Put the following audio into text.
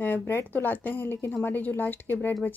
Bread तो लाते हैं, लेकिन हमारे जो लास्ट के ब्रेड बचे।